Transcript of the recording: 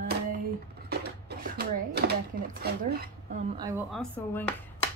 My tray back in its holder. I will also link